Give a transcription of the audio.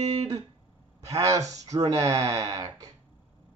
Pastrnak.